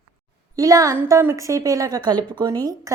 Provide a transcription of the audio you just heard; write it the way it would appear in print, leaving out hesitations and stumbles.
ఇలా అంతా మిక్స్ అయిపోయేలాగా కలుపుకొని.